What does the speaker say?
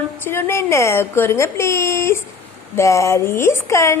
சிலோன்னா என்ன? கோருங்க please. Where is கண்?